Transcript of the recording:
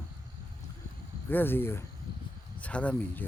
그래서 이 사람이 이제.